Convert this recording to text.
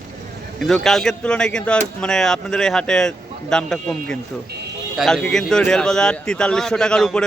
কিন্তু কালকের তুলনায় কিন্তু মানে আপনাদের এই হাটে দামটা কম, কিন্তু কালকে কিন্তু রেল বাজার 4300 টাকার উপরে।